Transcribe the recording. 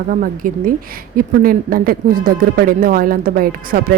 మగ్గింది. ఇప్పుడు నేను అంటే కొంచెం దగ్గర పడింది, ఆయిల్ అంతా బయటకు సపరేట్.